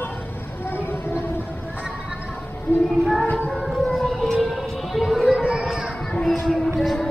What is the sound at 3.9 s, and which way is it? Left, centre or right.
Civil defense siren, centre.